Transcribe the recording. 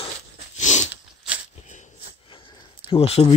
Chyba sobie.